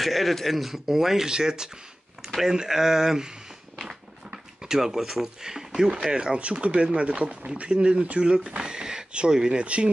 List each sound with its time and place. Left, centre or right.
0.0 s speech: centre; by 9.8 s right